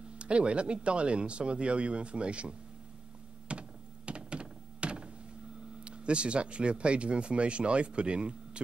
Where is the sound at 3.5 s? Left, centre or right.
Right.